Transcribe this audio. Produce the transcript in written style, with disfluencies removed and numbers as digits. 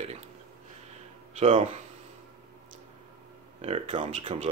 So there it comes. It comes